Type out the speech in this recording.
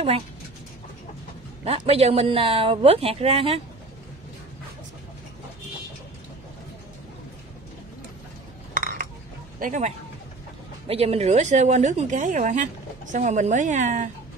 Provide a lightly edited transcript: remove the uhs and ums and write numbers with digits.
Các bạn. Đó, bây giờ mình vớt hạt ra ha. Đây các bạn. Bây giờ mình rửa sơ qua nước một cái các bạn ha. Xong rồi mình mới.